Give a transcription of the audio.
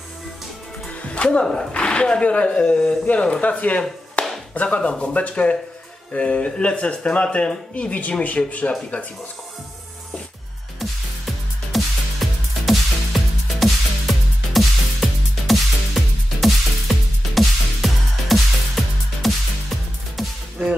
No dobra, ja biorę rotację, zakładam gąbeczkę, lecę z tematem i widzimy się przy aplikacji wosku.